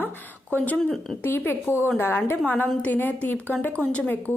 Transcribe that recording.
కొంచెం తీపి ఎక్కువగా ఉండాలి, అంటే మనం తినే తీపి కంటే కొంచెం ఎక్కువ.